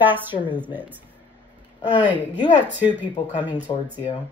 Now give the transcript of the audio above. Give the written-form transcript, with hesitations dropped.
Faster movement. You have two people coming towards you.